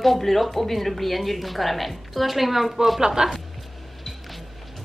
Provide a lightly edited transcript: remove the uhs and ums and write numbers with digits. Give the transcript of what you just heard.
Bobler opp og begynner å bli en gyllen karamell. Så da slenger vi den på plata.